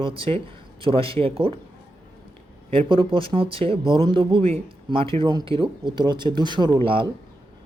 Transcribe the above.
হচ্ছে 84 একর। এরপরে প্রশ্ন হচ্ছে বরেন্দ্রভূমি মাটির রং কিরূপ? উত্তর হচ্ছে ধূসর ও লাল।